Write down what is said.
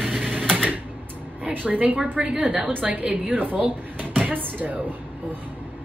I actually think we're pretty good. That looks like a beautiful pesto. Oh.